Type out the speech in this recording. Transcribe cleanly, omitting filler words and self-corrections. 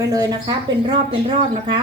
ไปเลยนะคะ เป็นรอบเป็นรอบนะคะ